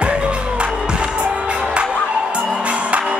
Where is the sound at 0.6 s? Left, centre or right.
Right.